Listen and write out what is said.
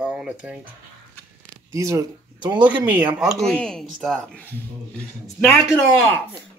I think. These are... Don't look at me. I'm ugly. Hey. Stop. Knock it off.